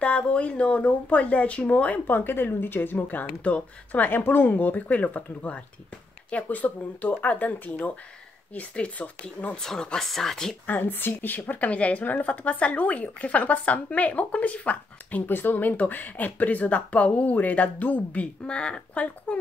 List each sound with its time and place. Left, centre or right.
0.0 s a woman's voice: left
2.0 s a woman's voice: left
9.6 s speech: centre
10.7 s a woman's voice: left; by 19.3 s centre